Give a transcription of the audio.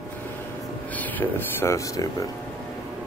This shit is so stupid.